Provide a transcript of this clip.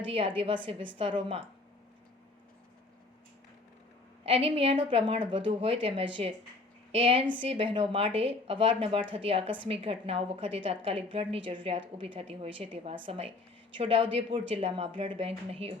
આદિવાસી વિસ્તારોમાં એનિમિયાનું પ્રમાણ વધુ હોય તેમજ એએનસી બહેનો માટે અવારનવાર થતી આકસ્મિક ઘટનાઓ વખતે તાત્કાલિક બ્લડની જરૂરિયાત ઊભી થતી હોય છે, તેવા સમયે છોટાઉદેપુર જિલ્લામાં બ્લડ બેંક નહીં.